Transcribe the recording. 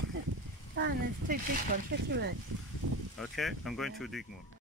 And there's two big ones. Look at this. Okay, I'm going to dig more.